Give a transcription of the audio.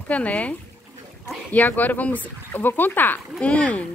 Né? E agora vamos... Eu vou contar. 1,